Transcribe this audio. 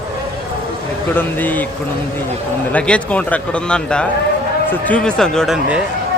ఎక్కడుంది? ఇక్కడుంది, ఇక్కడుంది. Luggage counter ఎక్కడుందంట. సో చూపిస్తాను చూడండి.